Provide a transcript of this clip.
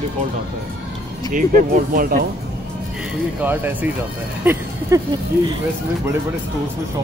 Default आता है। एक बार वॉलमार्ट आओ तो ये कार्ट ऐसे ही जाता है। ये यूएस में बड़े बड़े स्टोर्स में।